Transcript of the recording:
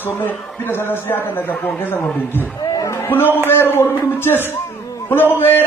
Some vile sasa siaka naweza kuongeza ng'ombe ingine. Khulwokhubera oli mundu muchesi. Khulwokhubera.